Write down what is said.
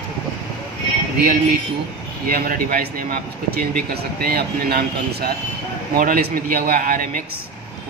Realme 2 ये हमारा device name, आप उसको चेंज भी कर सकते हैं अपने नाम के अनुसार। मॉडल इसमें दिया हुआ है RMX।